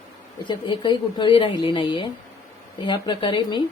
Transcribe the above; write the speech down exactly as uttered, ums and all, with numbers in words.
याच्यात एकही गुठळी राहिली नाहीये. ह्या प्रकारे मी.